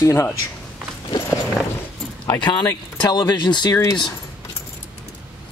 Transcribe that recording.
And Hutch. Iconic television series.